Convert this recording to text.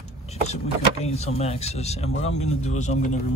Just so we could gain some access. And what I'm gonna do is I'm gonna remove.